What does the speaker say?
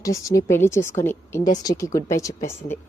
ని పెళ్లి చేసుకుని ఇండస్ట్రీకి గుడ్ బై చెప్పేసింది.